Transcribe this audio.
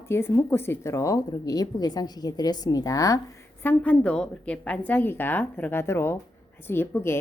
뒤에서 묶을 수 있도록 이렇게 예쁘게 장식해 드렸습니다. 상판도 이렇게 반짝이가 들어가도록 아주 예쁘게.